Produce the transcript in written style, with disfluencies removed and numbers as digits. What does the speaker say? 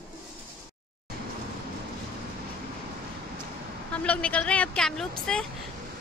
हम लोग निकल रहे हैं अब कैमलूप से।